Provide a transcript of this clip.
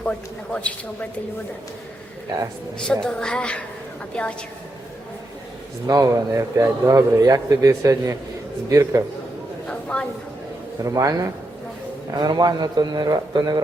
Не хочуть робити люди. Ясно. Все дороге, опять. Знову не опять. Добре. Як тобі сьогодні збірка? Нормально. Нормально? А нормально, то не.